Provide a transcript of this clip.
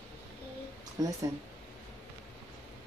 Okay. Listen.